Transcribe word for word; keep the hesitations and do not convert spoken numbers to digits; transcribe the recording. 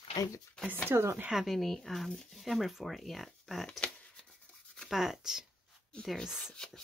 I, I still don't have any um, ephemera for it yet, but, but there's